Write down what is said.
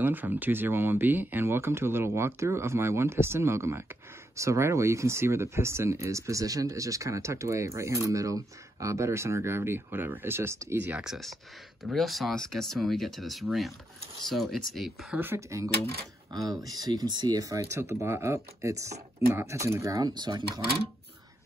From 2011B, and welcome to a little walkthrough of my one piston MogoMech. So right away you can see where the piston is positioned. It's just kind of tucked away right here in the middle, better center of gravity, whatever. It's just easy access. The real sauce gets to when we get to this ramp. So it's a perfect angle. So you can see if I tilt the bot up, it's not touching the ground, so I can climb.